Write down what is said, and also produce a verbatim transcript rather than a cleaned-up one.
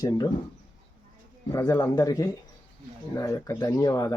ప్రజలందరికీ నా యొక్క ధన్యవాదాలు.